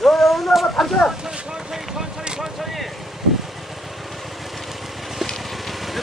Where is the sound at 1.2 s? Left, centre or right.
Right.